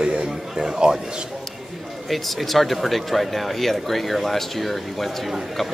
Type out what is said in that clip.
In August? It's hard to predict right now. He had a great year last year. He went through a couple